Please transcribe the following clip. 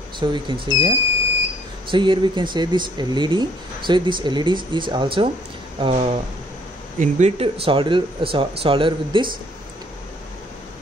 So we can see here. So here we can say this LED. So this LED is also inbuilt solder with this.